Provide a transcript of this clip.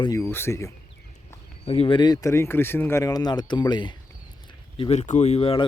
Use ചെയ്യും. ഇവർ ഇത്രയും കൃഷിയും കാര്യങ്ങളും നടത്തുമ്പോഴേ ഇവർക്ക് ഒഴിവേള.